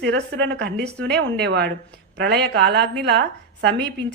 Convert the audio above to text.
శిరస్సులను ఖండిస్తూనే ఉండేవాడు. ప్రళయ కాలాగ్నిలా సమీపించ.